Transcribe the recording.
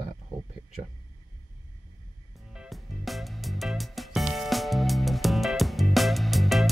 That whole picture.